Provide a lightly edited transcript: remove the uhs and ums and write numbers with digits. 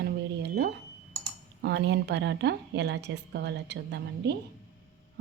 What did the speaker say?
మన వీడియోలో ఆనియన్ పరాటా ఎలా చేసుకోవాలో చూద్దామండి.